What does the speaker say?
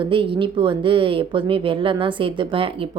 வந்து இனிப்பு வந்து எப்போதுமே வெல்லம் தான் சேர்த்துப்பேன். இப்போ.